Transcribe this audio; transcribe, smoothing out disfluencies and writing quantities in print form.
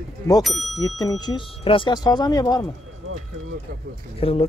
Mok 7300. Kraskasi tozami yo bormi? Bor, крыло, kapoti. Крыло.